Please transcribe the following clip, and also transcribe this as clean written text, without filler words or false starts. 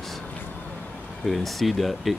You can see the